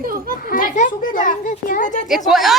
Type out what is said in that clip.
এ কই?